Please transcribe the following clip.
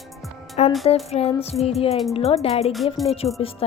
అంతే friends, video ఎండ్లో daddy గిఫ్ట్ని చూపిస్తాను.